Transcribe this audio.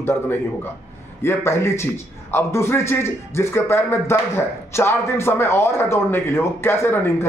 दर्द नहीं होगा। ये पहली चीज। अब दूसरी चीज, जिसके पैर में दर्द है, 4 दिन समय और है दौड़ने के लिए, वो कैसे रनिंग करे?